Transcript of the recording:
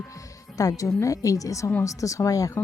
তার জন্য এই যে সমস্ত সবাই এখন।